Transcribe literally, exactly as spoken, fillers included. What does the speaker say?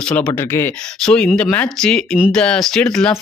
சொல்லப்பட்டிருக்கு. ஸோ இந்த மேட்ச்சு இந்த ஸ்டேடியத்தில் தான்.